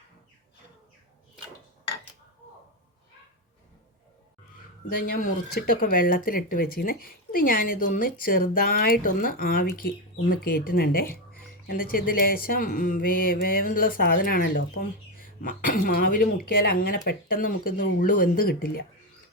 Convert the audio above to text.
ഇത് ഞാൻ മുറിച്ചിട്ടൊക്കെ വെള്ളത്തിലിട്ട് വെച്ചിരുന്നത്. ഇത് ഞാനിതൊന്ന് ചെറുതായിട്ടൊന്ന് ആവിക്ക് ഒന്ന് കയറ്റുന്നുണ്ടേ. എന്താ വെച്ചാൽ ഇത് ലേശം വേവുള്ള സാധനമാണല്ലോ. അപ്പം മാവിൽ മുക്കിയാൽ അങ്ങനെ പെട്ടെന്ന് നമുക്കിത് ഉള്ളു വെന്ത് കിട്ടില്ല.